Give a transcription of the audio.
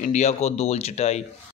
India को धूल चटाई।